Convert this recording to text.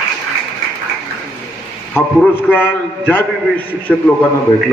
हा पुरस्कार ज्या बी शिक्षक लोकांना भेटला.